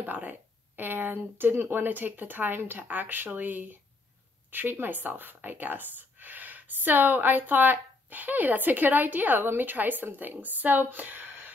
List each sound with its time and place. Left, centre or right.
0.0 s speech: right